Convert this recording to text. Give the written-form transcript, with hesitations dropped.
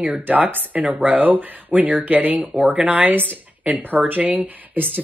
Your ducks in a row when you're getting organized and purging is to